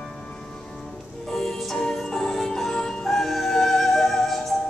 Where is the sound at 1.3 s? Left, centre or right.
Centre.